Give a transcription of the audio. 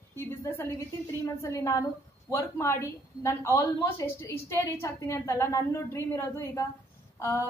ಈ ಬಿಸ್ನೆಸ್ಸಲ್ಲಿ ವಿತಿನ್ 3 ಮಂತ್ಸಲ್ಲಿ ನಾನು ವರ್ಕ್ ಮಾಡಿ ನಾನು ಆಲ್ಮೋಸ್ಟ್ ಎಷ್ಟು ಇಷ್ಟೇ ರೀಚ್ ಆಗ್ತೀನಿ ಅಂತಲ್ಲ, ನನ್ನ ಡ್ರೀಮ್ ಇರೋದು ಈಗ.